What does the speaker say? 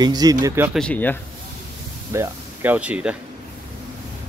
Kính zin như các anh chị nhé. Đây ạ, keo chỉ đây.